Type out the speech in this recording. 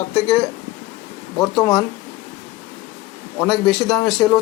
তার থেকে বর্তমান অনেক বেশি দামে সেল।